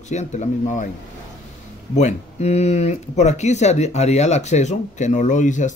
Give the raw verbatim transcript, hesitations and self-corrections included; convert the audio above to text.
Occidente, la misma vaina. Bueno, mmm, por aquí se haría el acceso, que no lo hice hasta